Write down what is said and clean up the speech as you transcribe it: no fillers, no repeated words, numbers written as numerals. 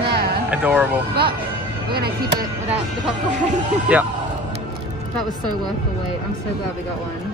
Adorable. But we're going to keep it without the popcorn. Yep. That was so worth the wait. I'm so glad we got one.